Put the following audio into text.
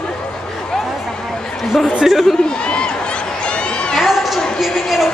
Alex, you're giving it away.